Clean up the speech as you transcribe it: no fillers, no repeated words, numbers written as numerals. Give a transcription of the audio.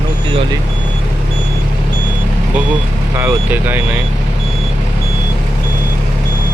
नव्हती झाली. बघू काय होतंय काय नाही.